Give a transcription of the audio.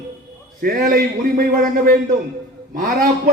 சேலை உரிமை வழங்க வேண்டும். மாறாப்பு.